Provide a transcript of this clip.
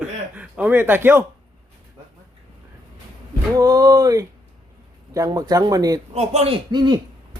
เอาเมตาเขียว โอ้ย จังมักสังมานี่ โอ้ ป้องนี่ นี่ นี่